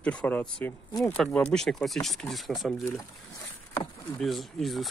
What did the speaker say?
Перфорации. Ну, как бы обычный классический диск на самом деле. Без изысков.